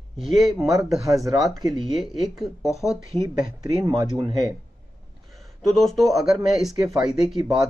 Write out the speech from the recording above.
ये मर्द हज़रात के लिए एक बहुत ही बेहतरीन माजून है। तो दोस्तों, अगर मैं इसके फ़ायदे की बात